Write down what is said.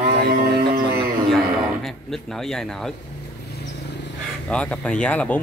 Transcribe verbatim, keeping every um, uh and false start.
Đây con này cấp mình dài đòn ha, đít nở dài nở. Đó, cặp này giá là bốn.